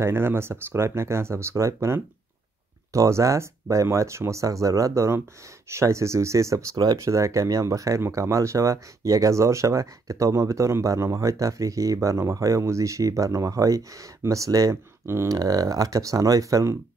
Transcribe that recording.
Channel ما subscribe نکردن، subscribe کنن. تازه است، به حمایت شما سخت ضرورت دارم. 633 subscribe شده، کمی هم بخیر مکمل شوه، 1000 شوه که تا ما بتونم برنامه های تفریحی، برنامه های آموزشی، برنامه های مثل عقب صحنه فیلم.